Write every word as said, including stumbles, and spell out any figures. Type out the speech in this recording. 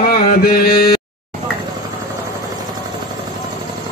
Radhe.